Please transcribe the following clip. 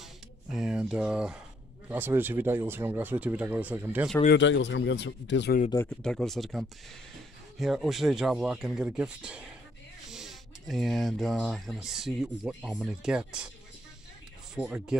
And gossipvideotv.yolasite.com, gossipvideotv.gossip.com, danceforvideo.yolasite.com, danceforvideo.gossip.com. Here, Ocean Job Block, gonna get a gift. And I'm gonna see what I'm gonna get for a gift.